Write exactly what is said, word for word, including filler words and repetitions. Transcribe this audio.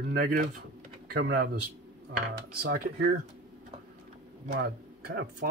Negative coming out of this uh, socket here. I want to kind of follow.